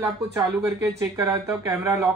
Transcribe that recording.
आपको चालू करके चेक कराता हूँ, कैमरा लॉक।